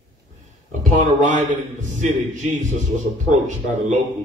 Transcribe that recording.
Upon arriving in the city, Jesus was approached by the local